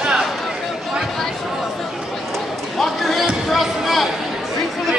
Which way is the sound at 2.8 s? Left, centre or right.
Centre.